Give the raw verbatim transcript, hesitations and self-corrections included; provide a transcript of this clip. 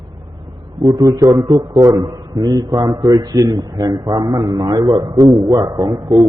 ปุถุชนทุกคนมีความเคยชินแห่งความมั่นหมายว่ากูว่าของกู